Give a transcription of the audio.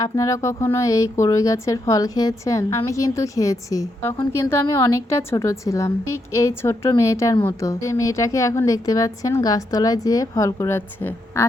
আপনারা কখনো এই কড়ই গাছের ফল খেয়েছেন? আমি কিন্তু খেয়েছি। তখন কিন্তু আমি অনেকটা ছোট ছিলাম, ঠিক এই ছোট্ট মেয়েটার মতো। যে মেয়েটাকে এখন দেখতে পাচ্ছেন গাছতলায় যেয়ে ফল কুড়াচ্ছে। আর